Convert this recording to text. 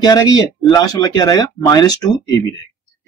क्या रहेगा, ये लास्ट वाला क्या रहेगा, -2ab रहेगा।